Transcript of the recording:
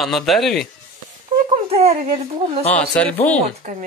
На дереві? На якому дереві? Альбом на А, це альбом? Фотками.